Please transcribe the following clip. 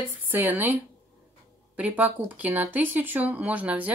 Цены при покупке на 1000 можно взять.